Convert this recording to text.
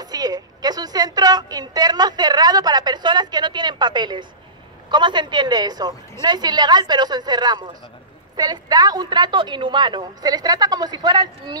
CIE, que es un centro interno cerrado para personas que no tienen papeles. ¿Cómo se entiende eso? No es ilegal, pero los encerramos. Se les da un trato inhumano, se les trata como si fueran